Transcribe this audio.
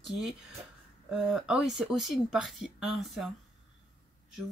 Qui est... Ah oui, c'est aussi une partie 1, ça. Je